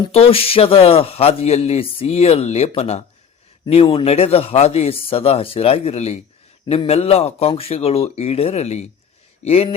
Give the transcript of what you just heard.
ಸಂತೋಷದ ಹಾದಿಯಲ್ಲಿ ಸಿಹಿಯ ಲೇಪನ. ನೀವು ನಡೆದ ಹಾದಿ ಸದಾ ಹಸಿರಾಗಿರಲಿ. ನಿಮ್ಮೆಲ್ಲ ಆಕಾಂಕ್ಷೆಗಳು ಈಡೇರಲಿ. ಏನೇ.